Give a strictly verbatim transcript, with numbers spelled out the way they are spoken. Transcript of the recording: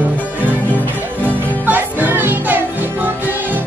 Pasculita.